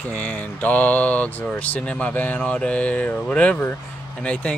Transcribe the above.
and dogs or sitting in my van all day or whatever, and they think